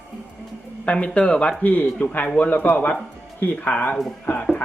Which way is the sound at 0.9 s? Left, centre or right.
Left.